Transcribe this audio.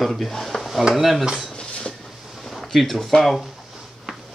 Torbie. Ale Lemec, Filtru V.